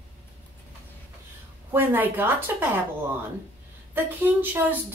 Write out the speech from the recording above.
When they got to Babylon, the king chose